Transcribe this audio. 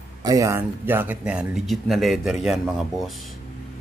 Ayan, jacket na yan, legit na leather yan mga boss.